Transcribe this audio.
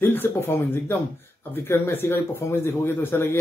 दिल से परफॉर्मेंस एकदम। अब विक्रांत मैसी का भी परफॉर्मेंस देखोगे तो ऐसा लगेगा।